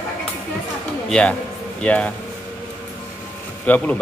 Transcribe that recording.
Paket 3 1 ya. Ya, ya. 20, Mbak.